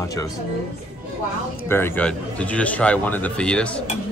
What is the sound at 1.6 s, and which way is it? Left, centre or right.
A man's voice, centre.